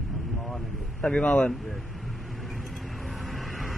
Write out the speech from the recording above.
Sami mawon.